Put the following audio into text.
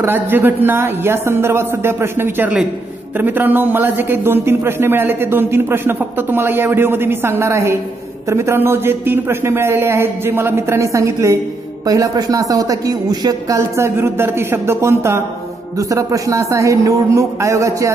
राज्यघटना या संदर्भात सध्या प्रश्न विचारलेत. तर मित्रांनो, मला जे काही 2-3 प्रश्न मिळाले ते 2-3 प्रश्न फक्त तुम्हाला या व्हिडिओमध्ये मी सांगणार आहे. तर मित्रांनो, जे 3 प्रश्न मिळालेले आहेत जे मला मित्रांनी सांगितले, पहिला प्रश्न असा होता की उषःकालचा विरुद्धार्थी शब्द कोणता. दुसरा प्रश्न असा आहे, निवडणूक आयोगाचे